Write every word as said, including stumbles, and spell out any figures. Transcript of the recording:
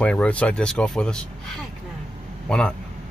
Playing roadside disc golf with us? Heck no. Why not?